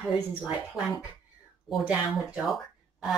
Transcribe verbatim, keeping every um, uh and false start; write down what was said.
Poses like plank or downward dog.